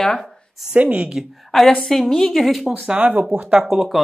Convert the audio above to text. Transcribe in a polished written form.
A CEMIG. Aí a CEMIG é responsável por estar colocando